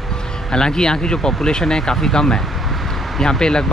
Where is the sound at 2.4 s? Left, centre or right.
Centre.